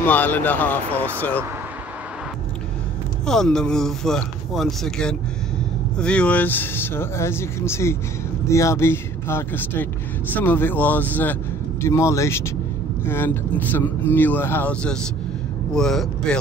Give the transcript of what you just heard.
Mile and a half or so. On the move once again, viewers. So as you can see, the Abbey Park Estate, some of it was demolished and some newer houses were built.